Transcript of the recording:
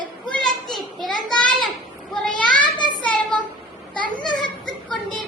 குலத்தில் பிறந்தாலும் குறையாத செல்வம் தன்னகத்துக் கொண்டிருக்கும்.